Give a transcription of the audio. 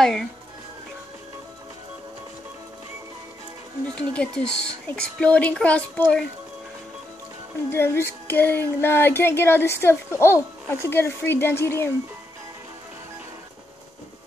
I'm just gonna get this exploding crossbow. And then I'm just getting, nah, I can't get all this stuff. Oh, I could get a free Dantarium.